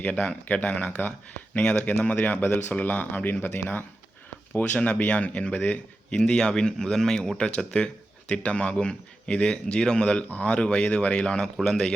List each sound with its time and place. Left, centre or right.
0.0 s speech: left
6.1 s speech: centre